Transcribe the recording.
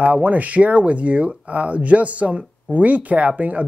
I want to share with you just some recapping of